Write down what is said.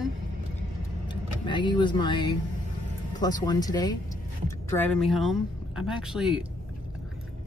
Maggie was my +1 today, driving me home. I'm actually